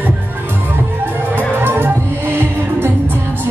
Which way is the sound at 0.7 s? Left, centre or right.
Right.